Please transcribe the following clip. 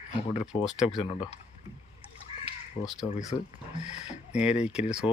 നമുക്കിവിടെ ഒരു post office ഉണ്ടോ? പോസ്റ്റ് ഓഫീസ് നേരെ ഇക്കരി.